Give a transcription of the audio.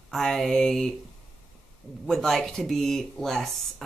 I would like to be less.